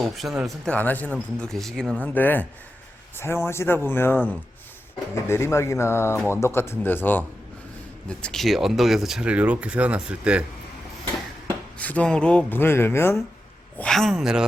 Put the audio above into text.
옵션을 선택 안 하시는 분도 계시기는 한데, 사용하시다 보면 이게 내리막이나 뭐 언덕 같은 데서, 이제 특히 언덕에서 차를 이렇게 세워놨을 때 수동으로 문을 열면 확 내려가.